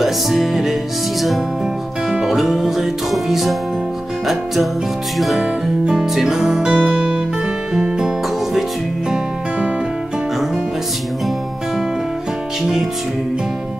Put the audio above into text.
Passer les 6 heures dans le rétroviseur à torturer tes mains. Court vêtu, impatient, qui es-tu?